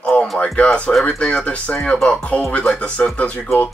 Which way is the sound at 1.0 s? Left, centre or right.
Left.